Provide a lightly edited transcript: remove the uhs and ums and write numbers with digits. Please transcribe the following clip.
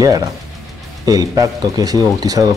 El pacto, que ha sido bautizado